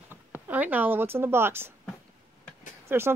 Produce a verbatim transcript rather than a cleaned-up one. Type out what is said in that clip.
All right, Nala, what's in the box? Is there something?